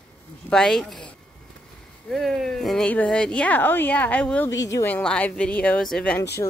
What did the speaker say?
Bike in the neighborhood. Yeah, oh yeah, I will be doing live videos eventually.